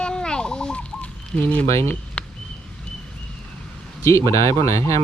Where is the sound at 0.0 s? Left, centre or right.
Left.